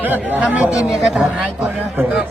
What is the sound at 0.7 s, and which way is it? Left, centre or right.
Speech, centre.